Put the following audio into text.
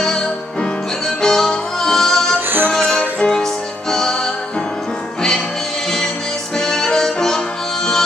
When the mocked were crucified, when they spat upon.